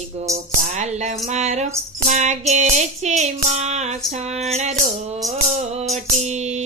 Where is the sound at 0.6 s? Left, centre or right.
Right.